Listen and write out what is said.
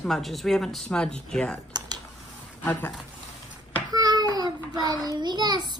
Smudges. We haven't smudged yet. Okay. Hi, everybody. We got